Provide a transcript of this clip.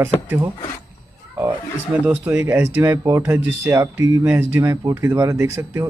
कर सकते हो। और इसमें दोस्तों एक HDMI port है जिससे आप टीवी में HDMI port के द्वारा देख सकते हो।